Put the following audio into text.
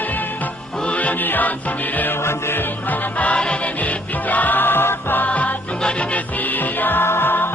Olony antson'ireo anjely manambara ny fitiava tonga ny Mesia.